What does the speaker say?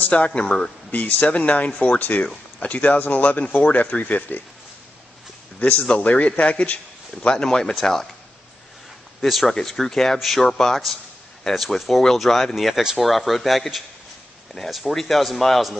Stock number B7942, a 2011 Ford F-350. This is the Lariat package in platinum white metallic. This truck is crew cab, short box, and it's with four-wheel drive in the FX4 off-road package, and it has 40,000 miles on the